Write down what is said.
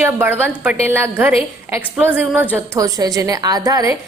બળવંત પટેલના ઘરે એક્સપ્લોઝિવનો જથ્થો છે, જેને આધારે.